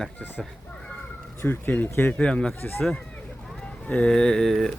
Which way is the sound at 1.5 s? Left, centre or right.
Left.